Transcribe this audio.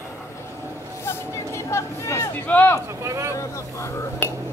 Poke it through, kid, poke it through. Steve-O!